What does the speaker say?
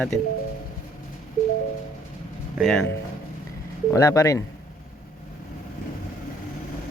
Natin. Ayan. Wala pa rin.